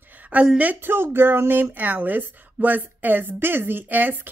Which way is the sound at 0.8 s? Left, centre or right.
Right.